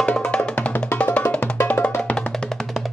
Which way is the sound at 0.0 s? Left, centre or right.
Left.